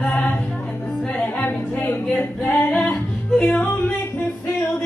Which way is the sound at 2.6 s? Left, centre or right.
Left.